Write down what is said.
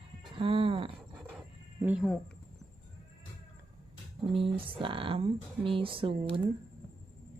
5 มี 6 มี 3 มี 0